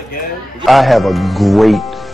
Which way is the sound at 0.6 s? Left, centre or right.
Centre.